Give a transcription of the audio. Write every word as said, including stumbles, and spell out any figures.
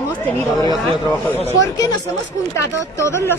Hemos tenido, ¿verdad? Porque nos hemos juntado todos los